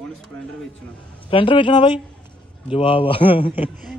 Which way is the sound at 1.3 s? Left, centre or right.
Centre.